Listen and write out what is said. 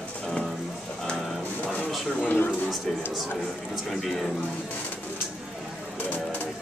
I'm not really sure when the release date is. I think it's going to be in